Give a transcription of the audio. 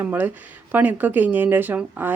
നമ്മൾ പണിയൊക്കെ കഴിഞ്ഞതിന് ശേഷം.